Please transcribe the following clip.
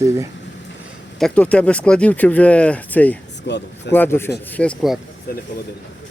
Так то в тебе складів чи вже цей? Складу. Складу ще склад. Це не холодильник.